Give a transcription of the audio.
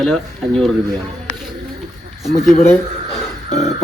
വില 500 രൂപയാണ്. നമുക്കിവിടെ.